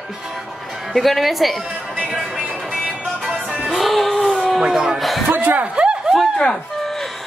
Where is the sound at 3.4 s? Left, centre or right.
Centre.